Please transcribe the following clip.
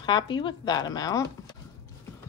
Happy with that amount.